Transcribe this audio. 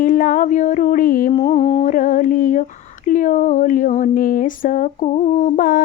લાવ્યો રૂડી મોરલિયો, લ્યો લ્યો ને સકુબાઈ.